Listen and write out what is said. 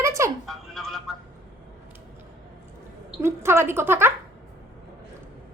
পেরেছেন? মিথ্যাবাদী কোথাকার।